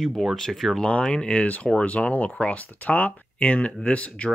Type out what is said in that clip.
Qboard. So if your line is horizontal across the top in this